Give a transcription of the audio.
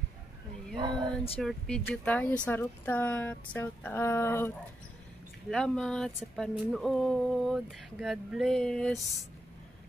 Ayan, short video tayo sa rooftop. Shout out. Salamat sa panunood. God bless.